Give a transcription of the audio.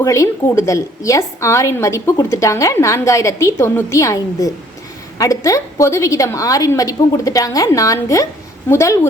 கூடுதல் எஸ் ஆரின் மதிப்பு கொடுத்துட்டாங்க 4095. அடுத்து பொது விகிதம் ஆரின் மதிப்பும் கொடுத்துட்டாங்க 4. முதல்.